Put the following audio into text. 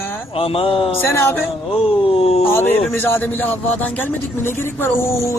Aman. Sen abi? Oo. Abi hepimiz Adem ile Havva'dan gelmedik mi? Ne gerek var? Oo.